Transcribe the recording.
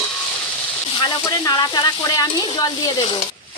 ভালো করে নাড়াচাড়া করে আমি জল দিয়ে দেব।